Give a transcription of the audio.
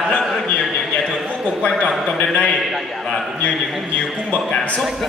Rất rất nhiều những giải thưởng vô cùng quan trọng trong đêm nay và cũng như những nhiều cung bậc cảm xúc.